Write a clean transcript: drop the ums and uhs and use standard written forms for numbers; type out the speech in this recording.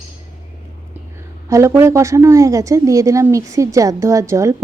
ভালো করে কষানো হয়ে গেছে। দিয়ে দিলাম মিক্সির জার ধোয়া জল।